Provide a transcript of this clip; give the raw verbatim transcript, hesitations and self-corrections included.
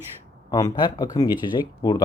amper akım geçecek buradan.